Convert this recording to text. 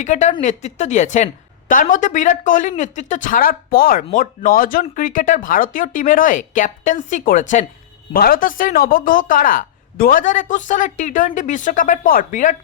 Cricketer নেতৃত্ব দিয়েছেন। তার মধ্যে বিরাট কোহলির নেতৃত্ব ছাড়ার পর মোট 9 জন ক্রিকেটার ভারতীয় টিমের হয়ে ক্যাপ্টেন্সি করেছেন। ভারতের সেই নবগ্রহ কারা? 2021 সালের টি-20 বিশ্বকাপের পর বিরাট